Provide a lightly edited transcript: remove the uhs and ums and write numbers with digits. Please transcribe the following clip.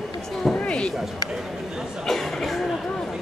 That's all right.